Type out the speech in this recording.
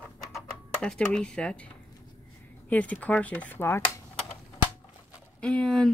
That's the reset. Here's the cartridge slot. And